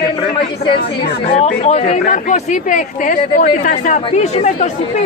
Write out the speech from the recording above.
Ο Δήμαρχος είπε χτες ότι θα σαπίσουμε στο σκουπίδι.